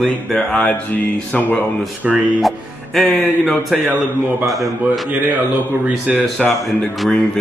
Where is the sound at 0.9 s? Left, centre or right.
Left.